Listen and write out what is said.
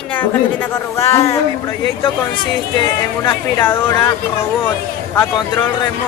Cartulina corrugada. Mi proyecto consiste en una aspiradora robot a control remoto.